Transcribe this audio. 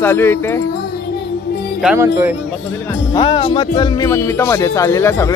चालू आहे इथे. काय म्हणतोय? हा मग चल, मी तर मध्ये चाललेला सगळे.